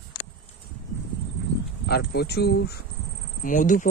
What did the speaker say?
আর প্রচুর মধু।